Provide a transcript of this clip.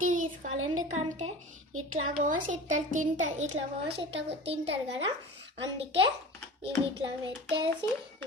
తీసుకోవాలి. ఎందుకంటే ఇట్లా కోసి ఇట్లా తింటారు, ఇట్లా కోసి ఇట్లా తింటారు కదా, అందుకే ఇవి ఇట్లా పెట్టేసి.